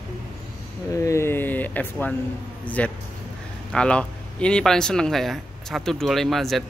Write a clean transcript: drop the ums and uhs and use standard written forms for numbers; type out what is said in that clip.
F1Z. Kalau ini paling seneng saya, 125Z.